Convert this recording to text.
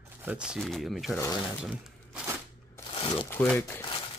Let's see, let me try to organize them real quick.